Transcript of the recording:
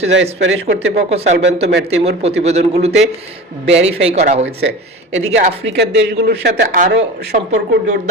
যা স্প্যানিশ কর্তৃপক্ষ সালভেন্তো ম্যার্তিমোর প্রতিবেদনগুলোতে ভেরিফাই করা হয়েছে। এদিকে আফ্রিকার দেশগুলোর সাথে আরও সম্পর্ক জোরদার।